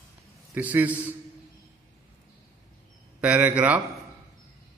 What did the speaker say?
This is paragraph.